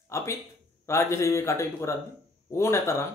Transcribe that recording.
අපිත් රාජ්‍ය සේවයේ කටයුතු කරද්දි ඕනෑතරම්.